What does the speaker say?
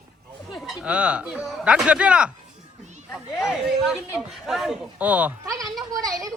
เออ ดันขึ้นดิล่ะ โอ้ ถ้างั้นยังบ่ได้เลย